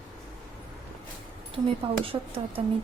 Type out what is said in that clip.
तुम्ही पाहू शकता, आता मी.